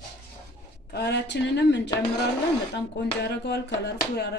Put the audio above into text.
ቃሪያችንንም እንጨምራለን። በጣም ቆንጆ ያደርገዋል፣ colorful።